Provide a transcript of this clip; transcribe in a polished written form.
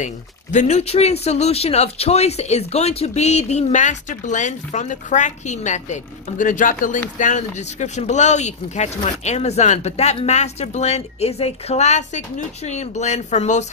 The nutrient solution of choice is going to be the Master Blend from the Kratky Method. I'm going to drop the links down in the description below. You can catch them on Amazon, but that Master Blend is a classic nutrient blend for most